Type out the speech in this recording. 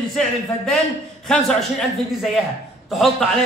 سعر الفدان 25000 جنيه زيها، تحط عليها.